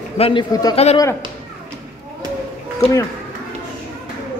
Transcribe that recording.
Ver nîv hûta qeder were. Come here.